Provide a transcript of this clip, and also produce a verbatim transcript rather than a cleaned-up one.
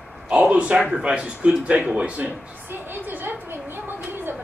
All those sacrifices couldn't take away sins. Все эти жертвы не могли забрать.